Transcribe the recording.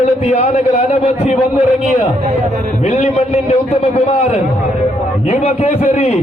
ആനകൾ അനവധി വന്നിറങ്ങിയ വെള്ളിമണ്ണിന്റെ ഉത്തമകുമാരൻ യുവകേസരി.